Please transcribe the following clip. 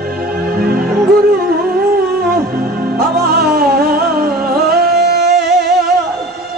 গুরু আমার।